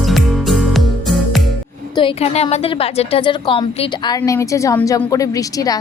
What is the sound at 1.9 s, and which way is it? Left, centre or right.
A woman's voice, left.